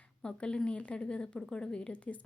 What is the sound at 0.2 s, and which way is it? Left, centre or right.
A woman's voice, centre.